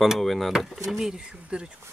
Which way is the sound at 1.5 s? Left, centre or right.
Right.